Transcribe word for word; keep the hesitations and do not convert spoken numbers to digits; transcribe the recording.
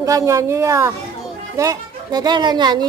Nggak nyanyi ya? Dek, Dede nggak nyanyi.